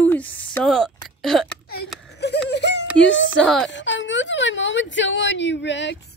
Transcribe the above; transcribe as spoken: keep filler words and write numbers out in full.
You suck. You suck. I'm going to my mom and tell on you, Rex.